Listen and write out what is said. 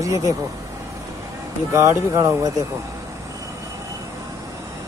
ये देखो, ये गार्ड भी खड़ा हुआ है, देखो।